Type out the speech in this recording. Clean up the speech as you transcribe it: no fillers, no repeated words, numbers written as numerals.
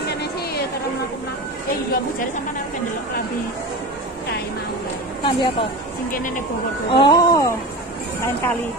Kene sih terus mlaku-mlaku. Eh iya, aku jare sampean arep ndelok klambi kae mau kae. Klambi apa? Sing kene ne bawa-bawa. Oh, lain kali.